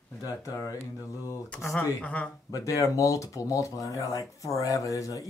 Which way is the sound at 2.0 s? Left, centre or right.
Centre.